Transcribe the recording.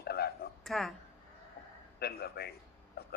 ตลาดเนาะ ค่ะ เพิ่นก็ไป เอาก็